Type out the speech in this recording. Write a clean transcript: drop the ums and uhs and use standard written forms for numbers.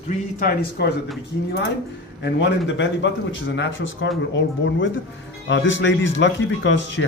Three tiny scars at the bikini line and one in the belly button, which is a natural scar we're all born with. This lady's lucky because she